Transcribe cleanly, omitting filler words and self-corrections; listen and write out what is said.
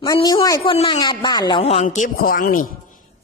มันมีฮอยคนมางัดบ้านแล้ว ห้องเก็บของนี่